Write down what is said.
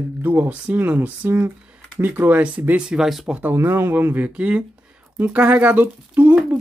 Dual SIM, Nano SIM, micro USB, se vai suportar ou não, vamos ver aqui. Um carregador turbo.